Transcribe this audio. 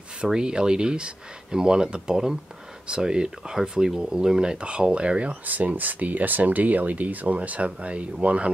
Three LEDs and one at the bottom, so it hopefully will illuminate the whole area, since the SMD LEDs almost have a 100%